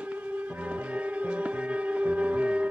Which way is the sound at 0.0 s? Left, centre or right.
Right.